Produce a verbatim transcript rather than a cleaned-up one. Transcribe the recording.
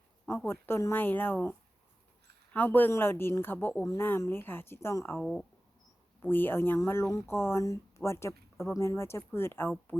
มาหดต้นไม้แล้ว เฮาเบิ่งแล้วดินเขาบ่อมน้ำเลยค่ะที่ต้องเอา ปุ๋ยเอาหยังมาลงก่อนวัชบ่แม่นวัชพืชเอาปุ๋ย